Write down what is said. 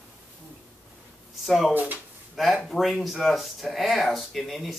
So that brings us to ask, in any